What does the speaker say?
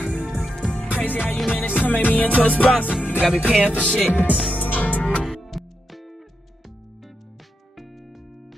Crazy how you managed to make me into a sponsor. You got me paying for shit.